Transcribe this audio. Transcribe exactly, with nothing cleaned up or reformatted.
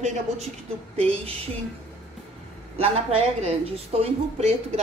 Vem da Boutique do Peixe, lá na Praia Grande. Estou em Rio Preto.